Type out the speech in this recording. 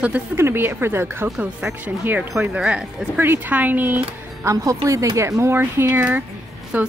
So this is going to be it for the Coco section here at Toys R Us. It's pretty tiny. Hopefully they get more here. So